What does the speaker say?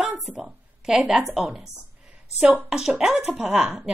Responsible. Okay, that's onus. So, ashoelet hapara, now